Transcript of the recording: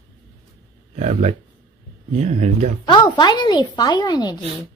You have like, yeah, here you go. Oh, finally, fire energy.